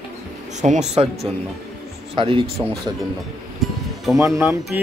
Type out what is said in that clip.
সমস্যার জন্য, শারীরিক সমস্যার জন্য। তোমার নাম কি?